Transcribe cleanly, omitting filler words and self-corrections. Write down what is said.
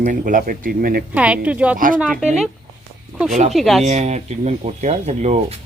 গোলাপের ট্রিটমেন্ট একটু হ্যাঁ, একটু যত্ন না পেলে খুব সুখী গাছ। নিয়ে ট্রিটমেন্ট করতে হয় সেগুলো।